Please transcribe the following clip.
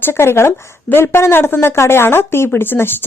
പച്ചക്കറികളും വിൽപ്പന നടത്തുന്ന കടയാണ് തീപിടിച്ച് നശിച്ചത്.